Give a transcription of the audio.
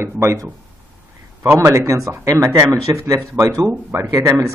by 2. فهم الاثنين صح، اما تعمل shift left by 2 بعد كده تعمل.